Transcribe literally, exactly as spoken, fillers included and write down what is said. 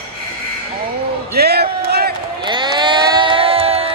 Oh. Yeah, Flex! Yeah!